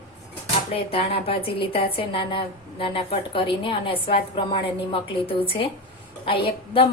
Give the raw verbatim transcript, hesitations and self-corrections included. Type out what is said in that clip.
આપણે ધાણા ભાજી લીધા છે નાના નાના કટ કરીને અને સ્વાદ પ્રમાણે નિમક લીધું છે. આ એકદમ.